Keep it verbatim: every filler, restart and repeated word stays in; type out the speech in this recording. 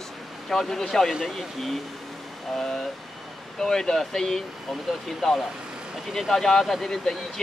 教科书校园的议题，呃，各位的声音我们都听到了。那今天大家在这边的意见。